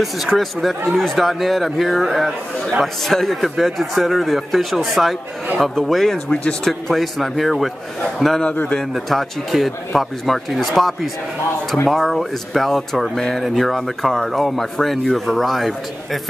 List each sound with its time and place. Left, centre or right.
0.0 s a man's voice: centre
6.3 s a man's voice: centre
6.7 s speech: centre